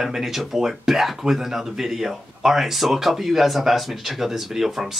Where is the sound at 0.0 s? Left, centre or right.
Centre.